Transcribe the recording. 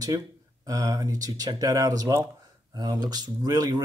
Too. I need to check that out as well. Looks really, really.